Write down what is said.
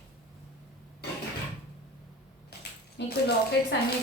మీకు లాకెట్స్ అన్నీ.